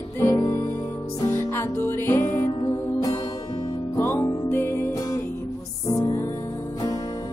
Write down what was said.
Deus, adoremo com devoção.